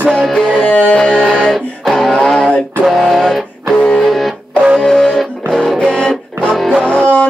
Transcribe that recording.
Again. I've done it all again. I'm gonna.